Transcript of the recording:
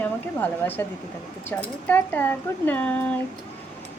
আমাকে ভালোবাসা দিতে থাকো। তো চলো, tata, good night.